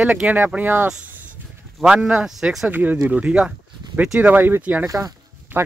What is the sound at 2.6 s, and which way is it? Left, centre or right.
Speech, right.